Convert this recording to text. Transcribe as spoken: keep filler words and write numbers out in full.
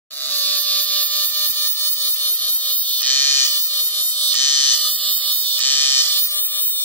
(no speech)